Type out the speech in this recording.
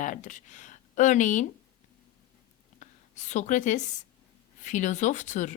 Örneğin Sokrates filozoftur.